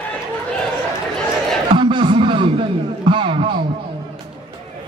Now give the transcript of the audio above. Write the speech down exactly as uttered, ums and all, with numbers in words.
Umpire signal out.